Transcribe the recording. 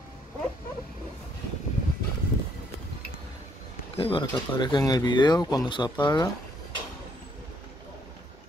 Okay, para que aparezca en el video cuando se apaga.